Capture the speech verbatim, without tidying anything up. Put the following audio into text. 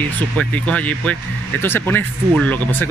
Sus puesticos allí, pues. Esto se pone full, lo que pasa es que